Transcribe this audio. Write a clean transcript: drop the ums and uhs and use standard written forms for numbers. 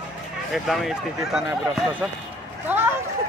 एकदमै स्थिति तनावग्रस्त छ।